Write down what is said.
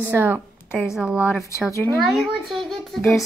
So there's a lot of children in here. This